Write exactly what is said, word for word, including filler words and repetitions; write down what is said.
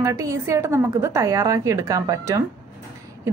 അങ്ങോട്ട് ഈസി ആയിട്ട് നമുക്കിത് തയ്യാറാക്കി എടുക്കാൻ പറ്റും.